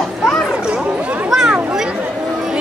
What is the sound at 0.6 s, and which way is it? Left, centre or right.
Speech, centre.